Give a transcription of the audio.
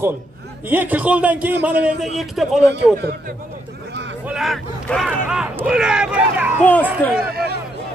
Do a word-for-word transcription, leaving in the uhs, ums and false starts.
Qo'l. Ikki qo'ldan keyin mana bu yerda ikkita polvon kelib o'tiribdi. Bosdi.